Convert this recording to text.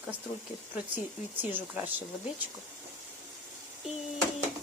Каструльки відсіжу краще водичку. І